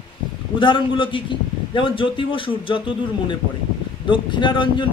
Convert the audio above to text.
উদাহরণগুলো কি কি? যেমন জ্যোতি বসুর যতদূর মনে পড়ে, দক্ষিণারঞ্জন।